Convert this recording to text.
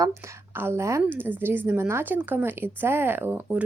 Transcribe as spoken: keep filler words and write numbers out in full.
Але з різними начинками, і це у.